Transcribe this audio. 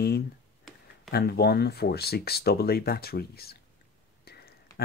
And one for 6 AA batteries.